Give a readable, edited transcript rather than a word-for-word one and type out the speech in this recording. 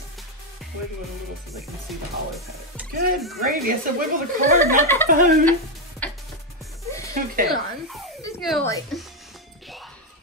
Wiggle it a little so they can see the hollow part. Good gravy. I said wiggle the card, not the phone. Okay. Hold on. Just go like.